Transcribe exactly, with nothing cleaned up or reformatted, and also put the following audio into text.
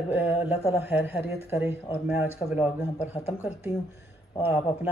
अल्लाह ताला खैर खैरियत करे और मैं आज का व्लॉग यहाँ पर ख़त्म करती हूँ और आप अपना।